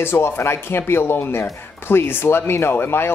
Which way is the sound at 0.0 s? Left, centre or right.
Left.